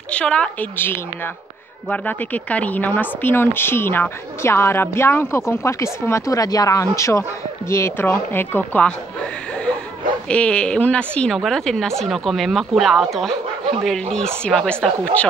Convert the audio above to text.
Cucciola e jean. Guardate che carina, una spinoncina chiara, bianco con qualche sfumatura di arancio dietro, ecco qua. E un nasino, guardate il nasino com'è maculato, bellissima questa cucciola.